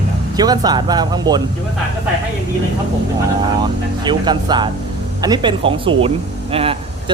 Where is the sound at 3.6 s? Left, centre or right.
Centre.